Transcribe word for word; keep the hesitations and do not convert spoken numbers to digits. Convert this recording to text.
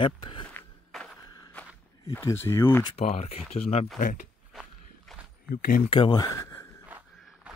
It is a huge park. It is not that you can cover.